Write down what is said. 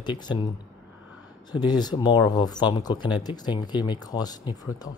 And so this is more of a pharmacokinetic thing. Okay, may cause nephrotoxicity.